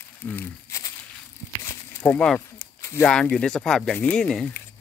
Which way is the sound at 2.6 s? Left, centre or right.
Left.